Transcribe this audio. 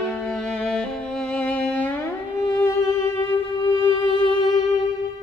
(no speech)